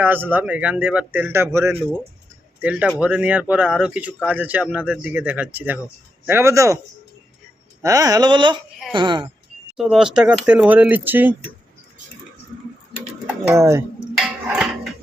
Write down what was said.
আসলাম, এখান দিয়ে এবার তেলটা ভরে নেবো। তেলটা ভরে নেওয়ার পরে আরও কিছু কাজ আছে, আপনাদের দিকে দেখাচ্ছি। দেখো, দেখাবো তো? হ্যাঁ, হ্যালো বলো। হ্যাঁ, তো 10 টাকার তেল ভরে নিচ্ছি। এই।